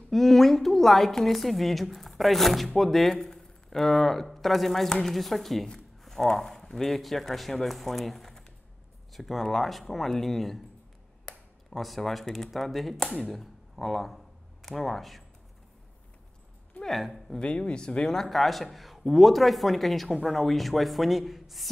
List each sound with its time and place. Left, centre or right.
0.1 s a woman's voice: centre
11.2 s a sound: centre
12.4 s speech: centre
16.8 s a woman's voice: centre
17.4 s speech: left
18.2 s a woman's voice: centre